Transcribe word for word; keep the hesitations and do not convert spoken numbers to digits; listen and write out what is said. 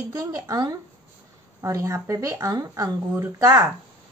लिख देंगे अंग, और यहाँ पे भी अंग अंगूर का।